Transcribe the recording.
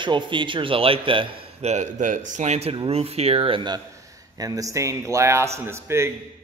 Features. I like the slanted roof here and the stained glass and this big